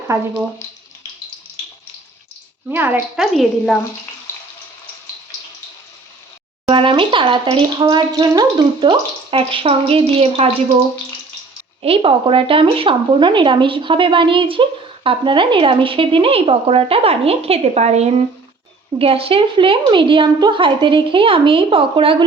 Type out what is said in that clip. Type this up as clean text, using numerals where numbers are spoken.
ভাজবো। আমি আর একটা দিয়ে দিলাম। এবার আমি তাড়াতাড়ি হওয়ার জন্য দুটো একসঙ্গে দিয়ে ভাজবো। এই পকোড়াটা আমি সম্পূর্ণ নিরামিষভাবে বানিয়েছি। আপনারা নিরামিষের দিনে এই পকোড়াটা বানিয়ে খেতে পারেন। গ্যাসের flame medium to হাইতে রেখেই আমি এই পকোড়াগুলো।